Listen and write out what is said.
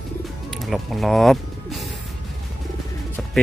Ngelop-ngelop. Sepi.